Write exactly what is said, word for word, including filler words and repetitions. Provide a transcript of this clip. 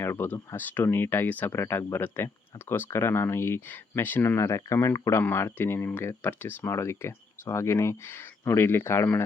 ಹೇಳ್ಬೋದು. ಅಷ್ಟು ನೀಟಾಗಿ ಸಪ್ರೇಟಾಗಿ ಬರುತ್ತೆ. ಅದಕ್ಕೋಸ್ಕರ ನಾನು ಈ ಮೆಷಿನನ್ನು ರೆಕಮೆಂಡ್ ಕೂಡ ಮಾಡ್ತೀನಿ ನಿಮಗೆ ಪರ್ಚೇಸ್ ಮಾಡೋದಕ್ಕೆ. ಸೊ ಹಾಗೆಯೇ ನೋಡಿ, ಇಲ್ಲಿ ಕಾಳುಮೆಣಸು.